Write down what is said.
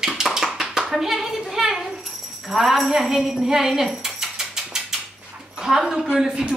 Kom her hen i den herinde. Kom her hen i den herinde. Kom nu, bøllefidus.